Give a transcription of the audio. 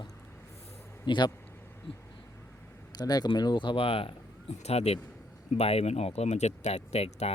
นี่ครับ ตอนแรกก็ไม่รู้ครับว่า ถ้าเด็ดใบมันออกก็มันจะแตกตา